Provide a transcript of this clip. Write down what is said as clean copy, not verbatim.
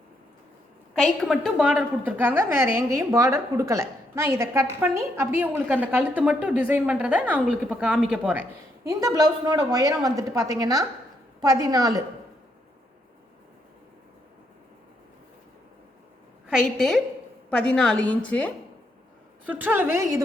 கைக்கு மட்டும் பார்டர் கொடுத்துருக்காங்க, வேறு எங்கேயும் பார்டர் கொடுக்கல. நான் இதை கட் பண்ணி அப்படியே உங்களுக்கு அந்த கழுத்து மட்டும் டிசைன் பண்ணுறதை நான் உங்களுக்கு இப்போ காமிக்க போகிறேன். இந்த ப்ளவுஸ்னோட உயரம் வந்துட்டு பார்த்தீங்கன்னா 14, ஹைட்டு 14 இன்ச்சு, சுற்றளவு இது.